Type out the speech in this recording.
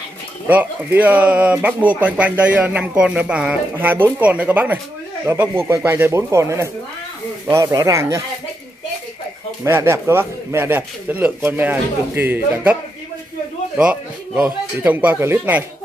Đó, vì bác mua quanh quanh đây 5 con nữa, bà 24 con đấy các bác này. Đó, bác mua quanh quanh đây 4 con đấy này. Đó, rõ ràng nhá. Mẹ đẹp các bác, mẹ đẹp, chất lượng con mẹ cực kỳ đẳng cấp. Đó, rồi thì thông qua clip này.